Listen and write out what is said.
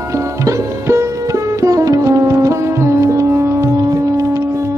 (no speech)